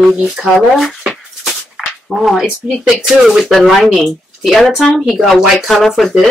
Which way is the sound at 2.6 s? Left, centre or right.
Centre.